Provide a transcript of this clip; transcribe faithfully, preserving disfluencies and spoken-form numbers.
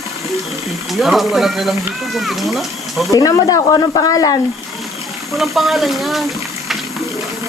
Kuya, palagay lang dito. Gunting mo na. Tingnan mo daw kung anong pangalan. Walang pangalan niya.